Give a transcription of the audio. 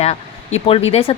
ഇപ്പോൾ വിദേശ.